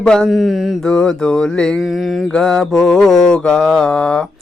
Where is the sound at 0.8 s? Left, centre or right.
Centre.